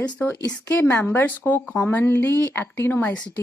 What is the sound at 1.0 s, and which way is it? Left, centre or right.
Speech, left.